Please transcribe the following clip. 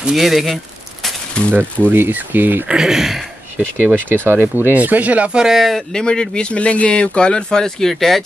ये देखें अंदर पूरी इसकी शशके वशके सारे पूरे हैं। स्पेशल ऑफर है, लिमिटेड पीस मिलेंगे। कॉलर फॉर इसकी अटैच।